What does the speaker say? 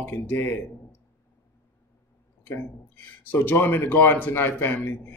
Walking Dead. Okay? So join me in the garden tonight, family.